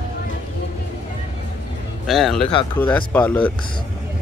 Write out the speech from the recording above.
Man, look how cool that spot looks.